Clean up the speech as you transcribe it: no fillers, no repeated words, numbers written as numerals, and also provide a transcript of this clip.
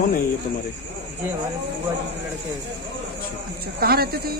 कौन है ये तुम्हारे? जी हमारे बुआ जी के लड़के हैं। अच्छा, कहाँ रहते थे?